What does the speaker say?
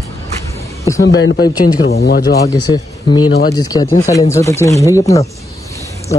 इसमें band pipe change करवाऊंगा, जो आगे से मेन आवाज़ जिसकी आती है, साइलेंसर तो चेंज है ही अपना।